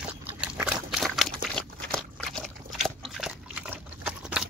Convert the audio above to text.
(no speech)